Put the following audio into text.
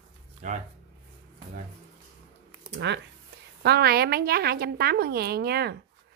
Rồi. Rồi. Đó. Con này em bán giá 280.000 nha.